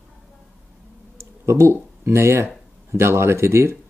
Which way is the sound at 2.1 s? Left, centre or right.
Right.